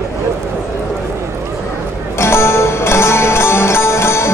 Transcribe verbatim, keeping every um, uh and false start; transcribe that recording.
(no speech)